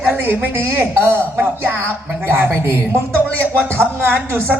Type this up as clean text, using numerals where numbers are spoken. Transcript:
กะหรี่ไม่ดี เออ มันหยาบ มันหยาบไปดี มึงต้องเรียกว่าทำงานอยู่ส